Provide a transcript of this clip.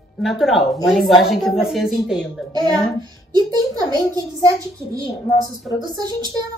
Natural, uma linguagem que vocês entendam. Né? E tem também, quem quiser adquirir nossos produtos, a gente tem a